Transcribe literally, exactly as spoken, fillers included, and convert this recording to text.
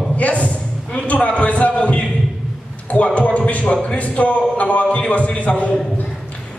Yes. Mtu na atuhesabu hivi kuwa tu watumishi wa Kristo na mawakili wa siri za Mungu.